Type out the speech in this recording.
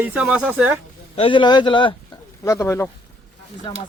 ইসা মাছ আছে। এই যে লো, এই যে লো, লো তো ভাই লো।